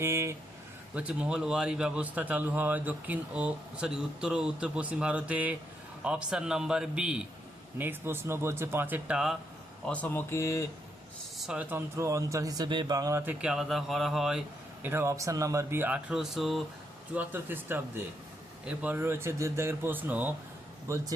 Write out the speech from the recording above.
এ বলছে মহলওয়ারি ব্যবস্থা চালু হয় দক্ষিণ ও সরি উত্তর ও উত্তর পশ্চিম ভারতে, option number B. Next প্রশ্ন বলছে পাঁচেরটা, অসমকে স্বতন্ত্র অঞ্চল হিসেবে বাংলা থেকে আলাদা করা হয়, এটা option number B, 1874 খ্রিস্টাব্দে। এরপরে রয়েছে দুয়ের দাগের প্রশ্ন বলছে।